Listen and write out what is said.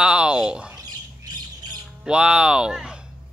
ว ว้าว